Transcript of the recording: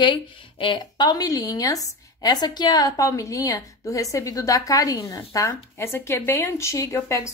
Palmilhinhas. Essa aqui é a palmilhinha do recebido da Karina, tá? Essa aqui é bem antiga, eu pego.